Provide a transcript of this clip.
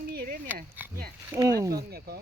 นี่เด้เนี่ย เนี่ย ช่องเนี่ยของ